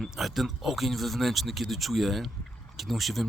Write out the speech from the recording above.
Ale ten ogień wewnętrzny, kiedy czuję, kiedy on się we